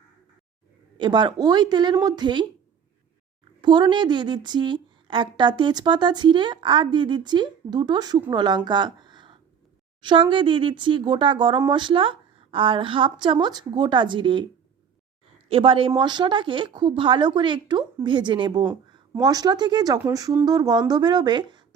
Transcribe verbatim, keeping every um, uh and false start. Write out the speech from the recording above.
এবার ওই তেলের মধ্যেই ফোড়নে দিয়ে দিচ্ছি একটা তেজপাতা ছিঁড়ে আর দিয়ে দিচ্ছি দুটো শুকনো লঙ্কা, সঙ্গে দিয়ে দিচ্ছি গোটা গরম মশলা আর হাফ চামচ গোটা জিরে। এবার এই মশলাটাকে খুব ভালো করে একটু ভেজে নেব। মশলা থেকে যখন সুন্দর গন্ধ বেরোবে।